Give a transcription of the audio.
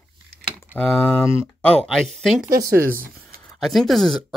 Oh, I think this is